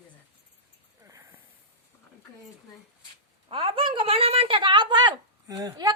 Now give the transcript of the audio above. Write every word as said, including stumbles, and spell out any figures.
अभंग म्हणा म्हणतात, अभंग. एक.